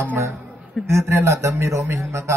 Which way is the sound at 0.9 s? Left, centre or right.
Right.